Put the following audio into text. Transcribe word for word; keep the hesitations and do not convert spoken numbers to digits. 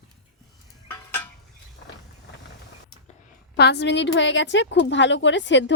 পাঁচ মিনিট হয়ে গেছে, খুব ভালো করে সেদ্ধ।